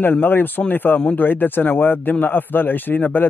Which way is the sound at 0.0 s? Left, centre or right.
Left.